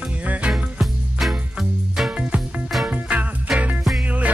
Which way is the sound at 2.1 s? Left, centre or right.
Right.